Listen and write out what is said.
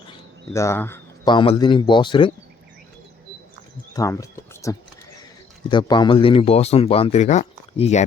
ಇದ ಪಾಮಲದಿನ್ನಿ ಬಾಸ್ ರೀ. ತಾಂಬ್ರಿ ತೋರಿಸ್ತೇನೆ. ಇದು ಪಾಮಲದಿನ್ನಿ ಬಾಸ್ ಒಂದು ಬಾಂತ್ರಿ. ಈಗ.